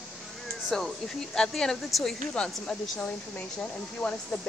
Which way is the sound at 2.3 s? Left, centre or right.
Centre.